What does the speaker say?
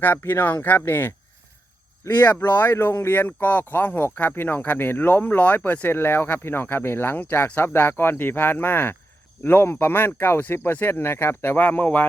ครับพี่น้องครับนี่ เรียบร้อยโรงเรียนกข6ครับพี่น้องครับนี่ล้ม100%แล้วครับพี่น้องครับนี่หลังจากสัปดาห์ก่อนที่ผ่านมา ล่มประมาณ 90%นะครับแต่ว่าเมื่อวาน